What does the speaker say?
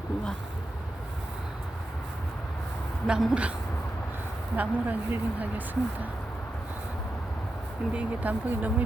우와, 나무랑 힐링하겠습니다. 근데 이게 단풍이 너무.